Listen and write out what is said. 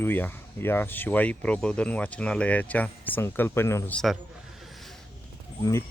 या शिवाई प्रबोधन वाचनालयाच्या संकल्पनेनुसार.